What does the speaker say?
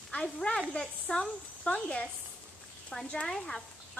I've read that some fungi have